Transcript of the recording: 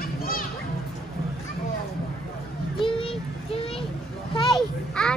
Hey.